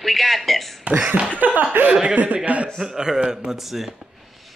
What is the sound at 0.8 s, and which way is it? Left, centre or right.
Speech, right.